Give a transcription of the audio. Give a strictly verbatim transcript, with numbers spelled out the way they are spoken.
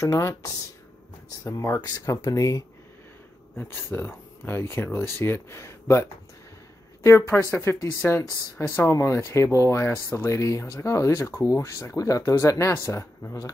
Astronauts. That's the Marx Company. That's the, oh, you can't really see it, but they were priced at fifty cents. I saw them on the table. I asked the lady, I was like, oh, these are cool. She's like, we got those at NASA. And I was like,